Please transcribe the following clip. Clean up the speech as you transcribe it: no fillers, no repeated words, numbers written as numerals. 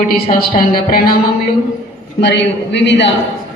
కోటి సాష్టాంగ ప్రణామములు మరియు వివిధ.